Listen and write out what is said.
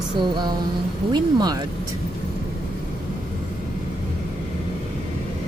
So, ang Winmart.